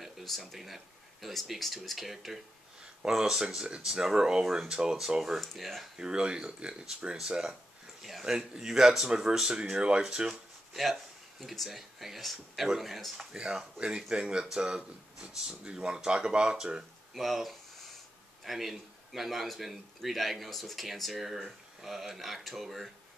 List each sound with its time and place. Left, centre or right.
0.0 s a man's voice: centre
5.4 s a man's voice: centre
5.9 s speech: centre
10.2 s a man's voice: centre
13.3 s speech: centre
17.1 s a man's voice: centre